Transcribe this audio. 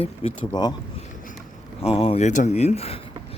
유튜버 예정인.